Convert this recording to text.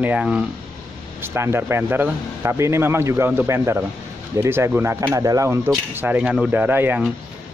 Yang standar Panther, tapi ini memang juga untuk Panther. Jadi saya gunakan adalah untuk saringan udara yang